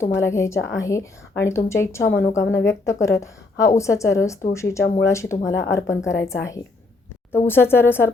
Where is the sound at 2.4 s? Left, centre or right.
Left.